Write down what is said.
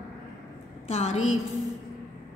तारीफ।